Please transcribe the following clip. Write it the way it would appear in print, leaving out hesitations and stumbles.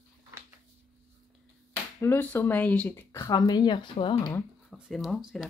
Le sommeil, j'étais cramée hier soir, hein, forcément, c'est la